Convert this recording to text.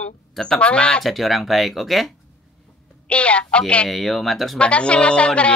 Tetap semangat jadi orang baik, oke? Iya, oke. Yo matur sembah Makasih, Mas nuwun. Andra.